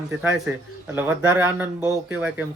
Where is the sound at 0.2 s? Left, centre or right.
Centre.